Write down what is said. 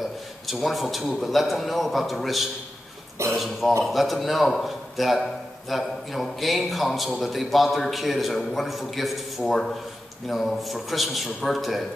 It's a wonderful tool, but let them know about the risk that is involved. Let them know that you know, game console that they bought their kid is a wonderful gift for, you know, for Christmas, for birthday.